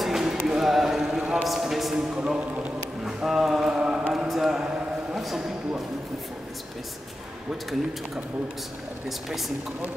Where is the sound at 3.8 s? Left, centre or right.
Centre.